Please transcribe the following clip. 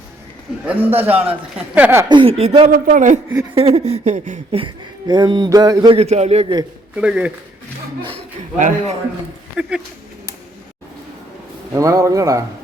എന്താ ഷാണ? ഇതുറപ്പാണ്. എന്താ ഇതൊക്കെ ചളിയൊക്കെ ഇതൊക്കെ. ഉറങ്ങടാ.